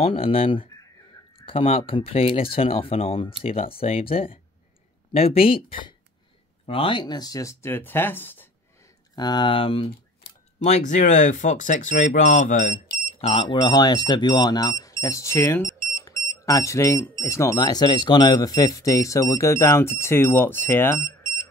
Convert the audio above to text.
On and then come out complete. Let's turn it off and on, see if that saves it. No beep. Right, let's just do a test. Mike 0, Fox X-Ray Bravo. We're a high SWR now. Let's tune. Actually, it's not that. I said it's gone over 50, so we'll go down to 2 watts here.